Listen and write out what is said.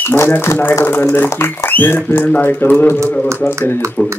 Minority నాయకులకు అందరికీ పేరు పేరు నా యొక్క హృదయపూర్వక నమస్కారాలు తెలియజేసుకుంటున్నాను.